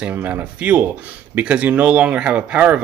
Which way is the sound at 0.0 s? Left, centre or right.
Right.